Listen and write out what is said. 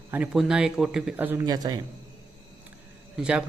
आणि पुन्हा एक OTP अजून घ्यायचा आहे. ज्या.